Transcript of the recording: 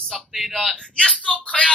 सक्दैन। यस्तो।